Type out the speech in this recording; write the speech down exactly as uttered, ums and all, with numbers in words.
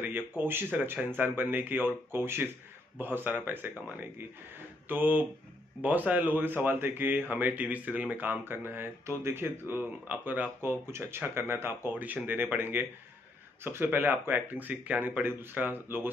रही है, कोशिश एक अच्छा इंसान बनने की और कोशिश बहुत सारा पैसे कमाने की। तो बहुत सारे लोगों के सवाल थे कि हमें टीवी सीरियल में काम करना है। तो देखिए, अगर आपको कुछ अच्छा करना है तो आपको ऑडिशन देने पड़ेंगे। सबसे पहले आपको एक्टिंग सीख के आनी पड़ेगी, दूसरा लोगों।